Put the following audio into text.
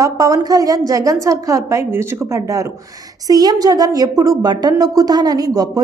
పవన్ కళ్యాణ్ జగన్ సర్కార్పై విరుచుకుపడ్డారు. సీఎం జగన్ ఎప్పుడు బటన్ నొక్కుతానని గొప్ప.